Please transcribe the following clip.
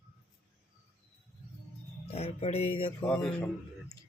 তারপরে এই দেখো। সবই সমুদ্রের।